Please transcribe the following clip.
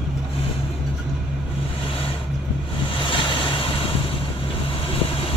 (no speech)